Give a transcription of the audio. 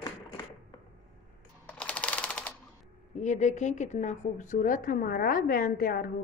ये देखें कितना खूबसूरत हमारा बैन तैयार हो।